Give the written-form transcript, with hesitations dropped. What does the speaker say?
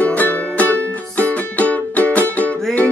Balls. Bling.